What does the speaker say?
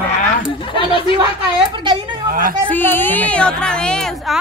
Cuando sí vas a caer, porque ahí no íbamos a caer. Sí, otra vez.